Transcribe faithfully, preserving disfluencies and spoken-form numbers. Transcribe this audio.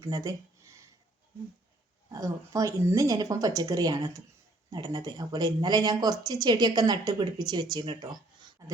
അപ്പോൾ ഇന്ന് ഞാനിപ്പം പച്ചക്കറിയാണ് നടുന്നത്. അതുപോലെ ഇന്നലെ ഞാൻ കുറച്ച് ചെടിയൊക്കെ നട്ട് പിടിപ്പിച്ച് വെച്ചിരുന്നു കേട്ടോ. അത്.